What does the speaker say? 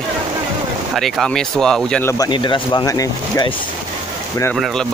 Hari Kamis, wah hujan lebat nih, deras banget nih guys. Benar-benar lebat.